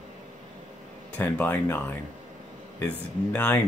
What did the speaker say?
10 by 9 is 90.